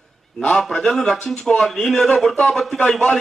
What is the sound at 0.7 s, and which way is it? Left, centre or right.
A man's voice, centre.